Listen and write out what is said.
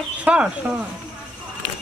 সর সর।